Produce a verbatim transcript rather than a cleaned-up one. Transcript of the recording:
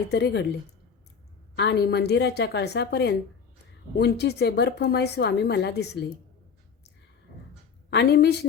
काहीतरी घडले आणि मंदिराच्या कळसापर्यंत उंचीचे बर्फमय स्वामी मला दिसले. अनिमिष.